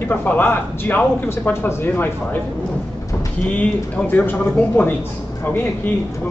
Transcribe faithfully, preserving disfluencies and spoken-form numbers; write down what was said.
Para falar de algo que você pode fazer no i cinco, que é um termo chamado componentes. Alguém aqui